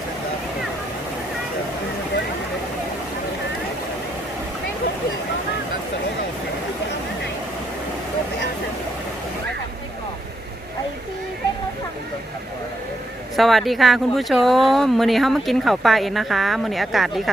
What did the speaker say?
สวัสดีค่ะคุณผู้ชมมื้อนี้เฮามากินข้าวปลาเองนะคะมื้อนี้อากาศดีค่ะ